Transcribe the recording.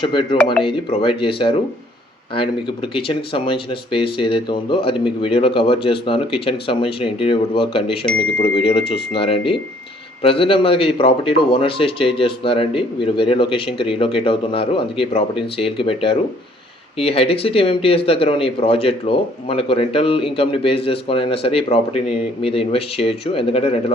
Bedroom అనేది provide చేశారు. And మీకు ఇప్పుడు కిచెన్కి సంబంధించిన స్పేస్ ఏదైతే ఉందో అది మీకు వీడియోలో కవర్ చేస్తున్నాను. కిచెన్కి సంబంధించిన interior wood work condition మీకు ఇప్పుడు వీడియోలో చూస్తున్నారండి. ప్రజెంట్ మనకి ఈ ప్రాపర్టీలో ఓనర్సే స్టే చేస్తున్నారండి. వీరు వేరే లొకేషన్కి రీలొకేట్ అవుతున్నారు. అందుకే ఈ ప్రాపర్టీని సేల్కి పెట్టారు. ఈ hitech city MMTS దగ్గర ఉన్న ఈ ప్రాజెక్ట్లో మనకు రెంటల్ ఇన్కమ్ని బేస్ చేసుకొని అయినా సరే ఈ ప్రాపర్టీని మీద ఇన్వెస్ట్ చేయొచ్చు. ఎందుకంటే రెంటల్